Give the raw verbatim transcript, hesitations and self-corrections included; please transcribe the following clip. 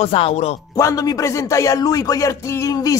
Sauro. Quando mi presentai a lui con gli artigli in vista,